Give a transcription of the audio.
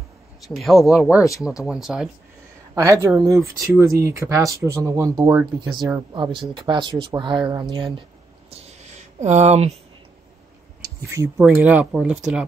There's gonna be a hell of a lot of wires come out the one side. I had to remove two of the capacitors on the one board because they're obviously the capacitors were higher on the end. If you bring it up or lift it up,